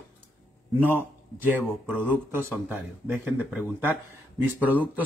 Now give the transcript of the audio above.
No llevo productos Ontario. Dejen de preguntar. Mis productos.